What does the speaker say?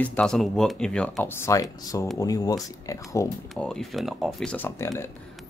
This doesn't work if you're outside, so only works at home or if you're in the office or something like that.